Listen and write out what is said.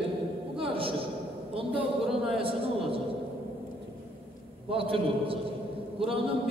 Bu qarışır. Onda o Quran ayəsi nə olacaq? Batıl olacaq. Quranın.